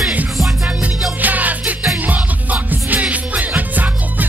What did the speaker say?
Watch how many of your guys get they motherfucking snitch split like Taco.